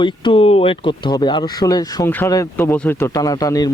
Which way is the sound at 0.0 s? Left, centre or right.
Centre.